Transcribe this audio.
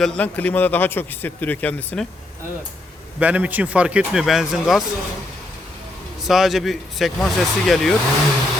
Klimada daha çok hissettiriyor kendisini. Evet. Benim için fark etmiyor benzin, gaz. Sadece bir sekman sesi geliyor.